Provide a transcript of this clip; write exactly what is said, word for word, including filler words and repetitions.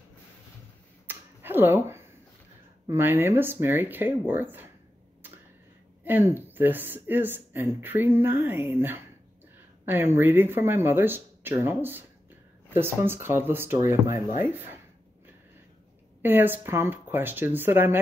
Hello, my name is Mary Kay Wirth, and this is entry nine. I am reading from my mother's journals. This one's called The Story of My Life. It has prompt questions that I'm